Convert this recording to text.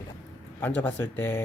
만져봤을 때.